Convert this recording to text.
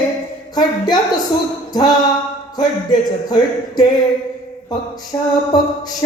खड्ड्यात सुद्धा खड्डेच खड्डे, पक्षा पक्ष.